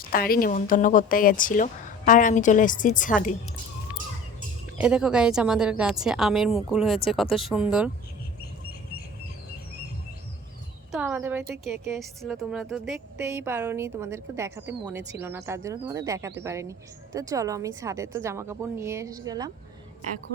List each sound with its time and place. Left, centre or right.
0.0 s speech: left
4.8 s a woman's voice: centre
10.9 s a woman's voice: centre